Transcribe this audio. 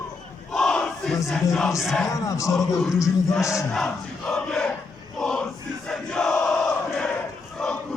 Teraz również zmiana w szeregach drużyny gości.